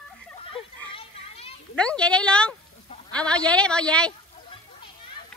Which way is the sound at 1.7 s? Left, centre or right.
Centre.